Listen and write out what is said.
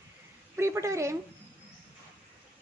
പ്രിയപ്പെട്ടവരെ.